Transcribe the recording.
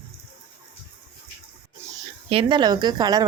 எந்த அளவுக்கு கலர்.